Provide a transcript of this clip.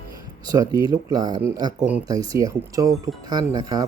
สวัสดีลูกหลานอากงไตเซียฮุกโจ้ทุกท่านนะครับ